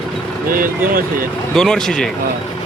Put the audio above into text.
हे 2 वर्षाचे. 2 वर्षाचे आहे.